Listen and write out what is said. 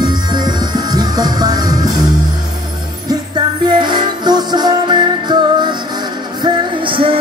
Y compartir y también tus momentos felices.